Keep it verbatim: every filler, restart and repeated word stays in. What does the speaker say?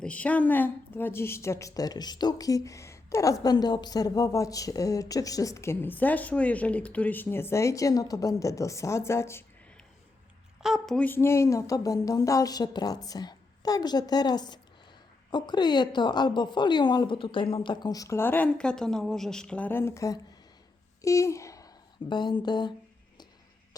Wysiane, dwadzieścia cztery sztuki. Teraz będę obserwować, czy wszystkie mi zeszły. Jeżeli któryś nie zejdzie, no to będę dosadzać, a później no to będą dalsze prace. Także teraz okryję to albo folią, albo tutaj mam taką szklarenkę, to nałożę szklarenkę i będę